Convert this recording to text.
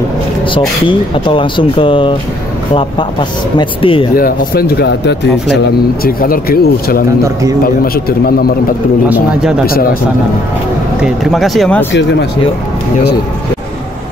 Shopee atau langsung ke lapak pas match day ya. Ya, offline juga ada di offline. Jalan di kantor GU, Jalan kantor GU, Panglima Sudirman nomor 45. Langsung aja datang ke sana. Oke, terima kasih ya Mas. Oke Mas. Yuk. Yuk.